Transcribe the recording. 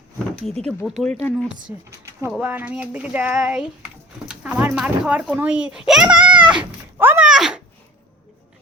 এদিকে বোতলটা নড়ছে। ভগবান, আমি একদিকে যাই, আমার মার খাওয়ার কোনো এ মা, ও মা।